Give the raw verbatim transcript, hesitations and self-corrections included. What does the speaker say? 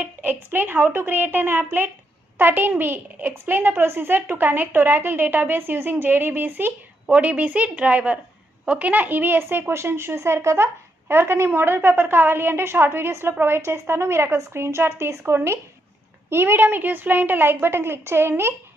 Explain how to create an applet. Thirteen B explain the procedure to connect Oracle database using J D B C O D B C driver. ఓకేనా? ఇవి SA questions చూశారు కదా. ఎవరికైనా ఈ model paper కావాలి అంటే short వీడియోస్లో provide చేస్తాను, మీరు అక్కడ స్క్రీన్ షాట్ తీసుకోండి. ఈ వీడియో మీకు యూస్ఫుల్ అయింటే like button click చేయండి.